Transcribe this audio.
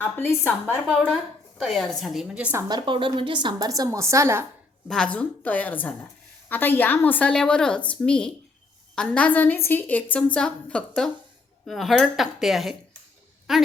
आपली सांबार पावडर तयार झाली. म्हणजे सांबार पावडर म्हणजे सांबारचा मसाला भाजून तयार झाला. आता या मसाल्यावरच मी अंदाजानेच ही 1 चमचा फक्त हळद टाकते आहे. आणि